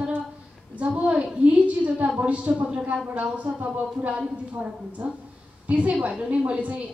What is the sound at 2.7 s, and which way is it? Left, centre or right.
A woman's voice, right.